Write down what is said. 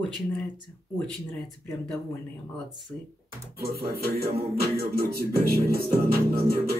Очень нравится, очень нравится, прям довольная, молодцы. 4-5 я мог бы ёбнуть тебя, ща не стану, на мне бы.